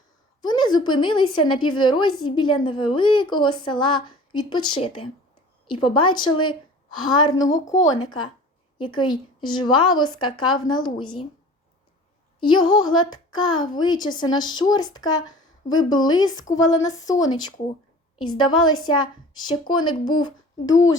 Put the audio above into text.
Вони зупинилися на півдорозі біля невеликого села відпочити і побачили гарного коника, який жваво скакав на лузі. Його гладка вичесана шорстка виблискувала на сонечку, і здавалося, що коник був дуже